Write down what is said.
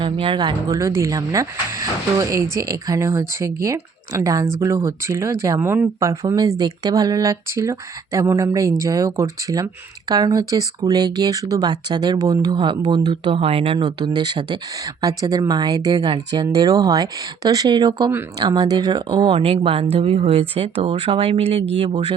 আমি আর গানগুলো দিলাম না। তো এই যে এখানে হচ্ছে গিয়ে ডান্সগুলো হচ্ছিল, যেমন পারফরমেন্স দেখতে ভালো লাগছিল তেমন আমরা এনজয়ও করছিলাম। কারণ হচ্ছে স্কুলে গিয়ে শুধু বাচ্চাদের বন্ধুত্ব হয় না নতুনদের সাথে, বাচ্চাদের মায়েদের গার্জিয়ানদেরও হয়। তো সেই রকম আমাদেরও অনেক বান্ধবী হয়েছে। তো সবাই মিলে গিয়ে বসে।